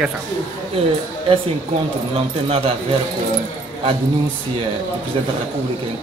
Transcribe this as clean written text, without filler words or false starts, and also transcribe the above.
Esse encontro não tem nada a ver com a denúncia do Presidente da República.